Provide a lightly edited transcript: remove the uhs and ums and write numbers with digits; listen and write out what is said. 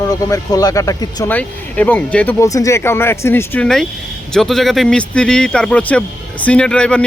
রকমের খোলা কাটা কিচ্ছু নাই। এবং যেহেতু বলছেন যে কোনো অ্যাক্সিডেন্ট হিস্ট্রি নেই, যত জায়গাতে মিস্ত্রি, তারপর হচ্ছে সিনিয়র ড্রাইভার।